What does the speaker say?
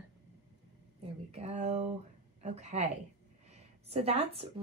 There we go. Okay, so that's